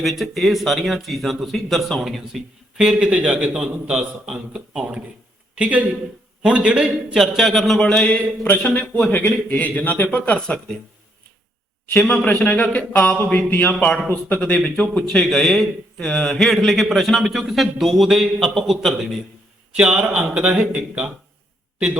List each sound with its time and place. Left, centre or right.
0.0 s a man's voice: centre
3.0 s speech: right
3.5 s a man's voice: centre
5.5 s speech: right
7.1 s a man's voice: centre
7.8 s a man's voice: centre
11.9 s a man's voice: left
14.3 s a man's voice: left; by 19.2 s centre
19.7 s a man's voice: centre